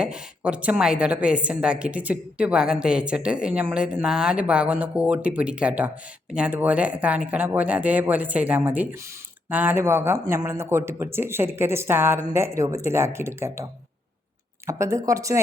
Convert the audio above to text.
കുറച്ച് മൈദയുടെ പേസ്റ്റ് ഉണ്ടാക്കിയിട്ട് ചുറ്റുഭാഗം തേച്ചിട്ട് നമ്മൾ നാല് ഭാഗം ഒന്ന് കൂട്ടി പിടിക്കുക കേട്ടോ. ഞാൻ അതുപോലെ കാണിക്കണ പോലെ അതേപോലെ ചെയ്താൽ മതി. നാല് ഭാഗം നമ്മളൊന്ന് കൂട്ടിപ്പിടിച്ച് ശരിക്കൊരു സ്റ്റാറിന്റെ രൂപത്തിലാക്കി എടുക്കുക കേട്ടോ. അപ്പോൾ ഇത് കുറച്ച്.